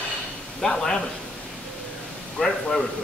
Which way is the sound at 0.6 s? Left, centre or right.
Centre.